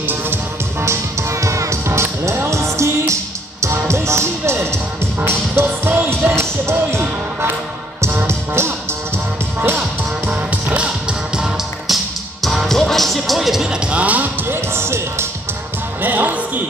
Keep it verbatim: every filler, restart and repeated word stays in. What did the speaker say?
Leoński myśliwy. Kto stoi, ten się boi. Klap, klap, klap. To będzie pojedynek. A pierwszy Leoński.